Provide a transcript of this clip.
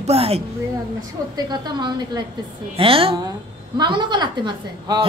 ভাই। সত্যি কথা মামুনিকে লাগতেছে। হ্যাঁ, মামুনকে লাগতে মারছে।